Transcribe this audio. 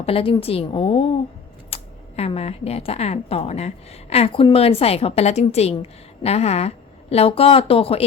ไปแล้วจริง ๆ โอ้ มาเดี๋ยวจะอ่านต่อนะ อ่ะคุณเมินใส่เขาไปแล้วจริง ๆนะคะ แล้วก็ตัวเขาเ